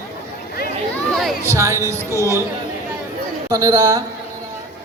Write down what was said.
Shine school. সন্তানেরা।